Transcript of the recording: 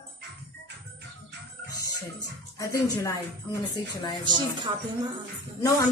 Shit. I think July. I'm gonna say July as well. She's copying my answer. No, I'm.